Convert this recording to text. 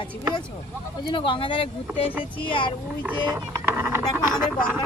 আছি, বুঝেছো? ওই জন্য গঙ্গাধারে ঘুরতে এসেছি। আর ওই যে দেখো আমাদের গঙ্গা।